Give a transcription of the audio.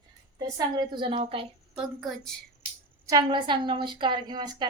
तर सांग रे, तुझं नाव काय? पंकज. चांगलं सांग, नमस्कार नमस्कार.